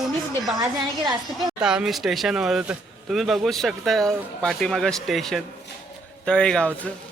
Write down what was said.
बाहर जाने के रास्ते पे. आता आम्ही स्टेशनवर, तुम्ही बघू शकता पाठीमागं स्टेशन तळेगावचं.